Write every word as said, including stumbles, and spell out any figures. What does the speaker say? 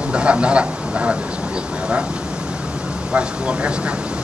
Bendahara, bendahara, bendahara jadi sebagai bendahara. Pas keluar S K.